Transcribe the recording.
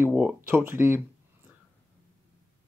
Totally.